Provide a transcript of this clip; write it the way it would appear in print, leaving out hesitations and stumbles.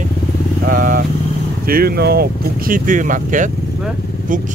Do you know Bukid Market? Where?